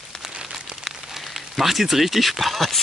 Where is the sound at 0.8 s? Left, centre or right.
Centre.